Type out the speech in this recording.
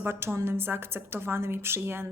Zobaczonym, zaakceptowanym i przyjętym.